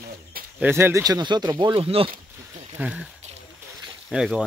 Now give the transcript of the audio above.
Ese es el dicho de nosotros, bolos no. Mira qué bonito.